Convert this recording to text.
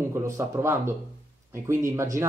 Lo sta provando e quindi immaginate.